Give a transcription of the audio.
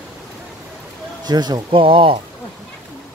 Tsis yog saum koj.